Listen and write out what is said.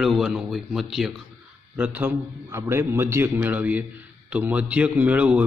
મેળવવાનો હોય મધ્યક. પ્રથમ આપણે મધ્યક મેળવીએ તો મધ્યક મેળવવો.